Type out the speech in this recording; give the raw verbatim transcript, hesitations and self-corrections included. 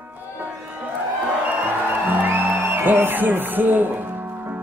Bara för att få.